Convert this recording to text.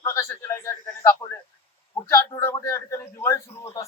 प्रकाशाचे लाईट या ठिकाणी दाखवले. पुढच्या आठवड्यामध्ये या ठिकाणी दिवाळी सुरू होत.